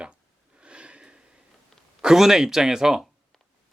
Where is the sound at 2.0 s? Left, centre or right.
Centre.